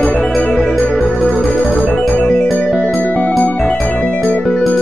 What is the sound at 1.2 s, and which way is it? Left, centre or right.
Music, left.